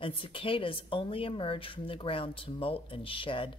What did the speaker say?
And cicadas only emerge from the ground to molt and shed.